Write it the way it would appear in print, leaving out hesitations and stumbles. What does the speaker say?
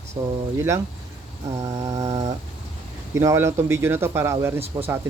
So, yun lang. Ginawa ko lang tong video na to para awareness po sa atin.